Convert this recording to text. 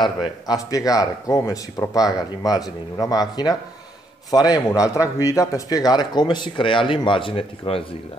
Serve a spiegare come si propaga l'immagine in una macchina. Faremo un'altra guida per spiegare come si crea l'immagine di Clonezilla.